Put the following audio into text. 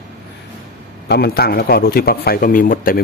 ปั๊มมันตั้งแล้วก็ดูที่ปลั๊กไฟก็มีมดเต็มไป